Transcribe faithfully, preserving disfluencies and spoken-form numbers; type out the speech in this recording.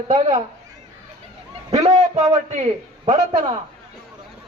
ಇದ್ದಾಗ below poverty, ಬಡತನ.